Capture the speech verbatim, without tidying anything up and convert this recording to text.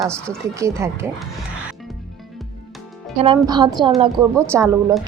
আস্ত থেকেই থাকে। এখানে আমি ভাত রান্না করব, চালগুলো।